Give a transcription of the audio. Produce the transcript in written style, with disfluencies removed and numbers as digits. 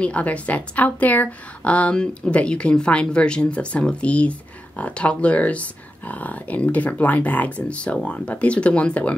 Other sets out there that you can find versions of some of these Toddlerz in different blind bags and so on. But these were the ones that were